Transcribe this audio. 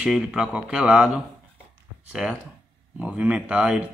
Ele para qualquer lado, certo? Movimentar ele.